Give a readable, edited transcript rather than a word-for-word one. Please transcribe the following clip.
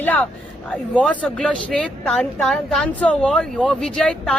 हो सगलो श्रेय तांचो, हो विजय.